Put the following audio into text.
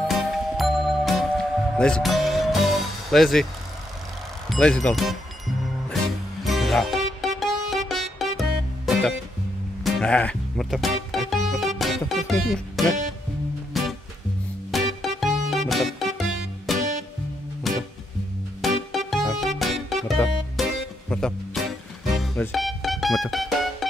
Lezi. Lezi. Lezi dole. Lezi. Bravo. Mrtav. Ne, mrtav. Mrtav. Ne. Mrtav. Mrtav. Mrtav. Mrtav. Lezi. Mrtav.